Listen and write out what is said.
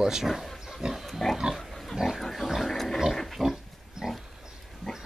Bless you.